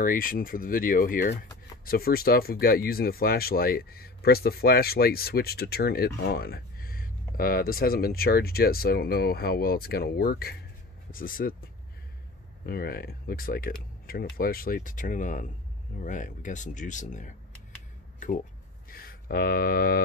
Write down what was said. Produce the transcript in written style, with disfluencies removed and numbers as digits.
Narration for the video here. So first off, we've got using the flashlight. Press the flashlight switch to turn it on. This hasn't been charged yet, so I don't know how well it's going to work. Is this it? All right, looks like it. Turn the flashlight to turn it on. All right, we got some juice in there. Cool.